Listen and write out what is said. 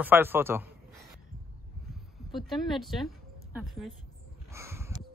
Profile photo. Putem merge? A, filmezi.